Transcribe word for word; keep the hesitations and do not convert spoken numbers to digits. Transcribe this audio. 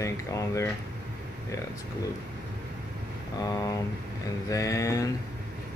Think on there. Yeah, it's glue. Um, and then.